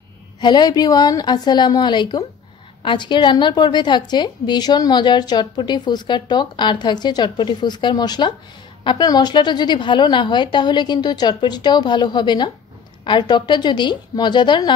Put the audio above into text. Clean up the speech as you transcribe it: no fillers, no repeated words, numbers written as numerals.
Hello everyone, আসসালামু আলাইকুম। আজকের রান্নার পর্বে থাকছে ভীষণ মজার চটপটি ফুচকার টক, আর থাকছে চটপটি ফুচকার মশলা। আপনার মশলাটা যদি ভালো না হয় তাহলে কিন্তু চটপটিটাও ভালো হবে না, আর টকটা যদি মজাদার না